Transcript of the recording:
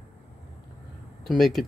To make it